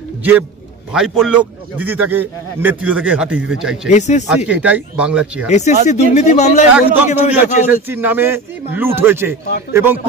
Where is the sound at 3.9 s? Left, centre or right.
Left.